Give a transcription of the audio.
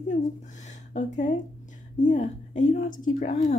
You. Okay? Yeah. And you don't have to keep your eye on.